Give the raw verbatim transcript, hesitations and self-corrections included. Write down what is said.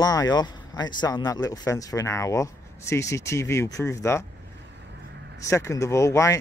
Liar, I ain't sat on that little fence for an hour. C C T V will prove that. Second of all, why ain't